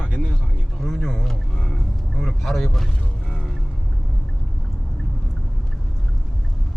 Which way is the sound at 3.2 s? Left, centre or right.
Centre.